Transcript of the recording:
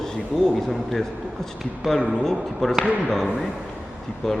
주시고 이 상태에서 똑같이 뒷발을 세운 다음에 뒷발로.